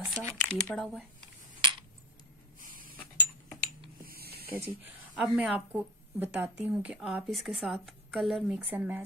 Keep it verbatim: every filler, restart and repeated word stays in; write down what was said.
सा ये पड़ा हुआ है, ठीक है जी। अब मैं आपको बताती हूँ कि आप इसके साथ colour mix and match.